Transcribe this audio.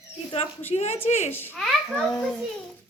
কি তোরা খুশি হয়েছিস? হ্যাঁ, খুব খুশি।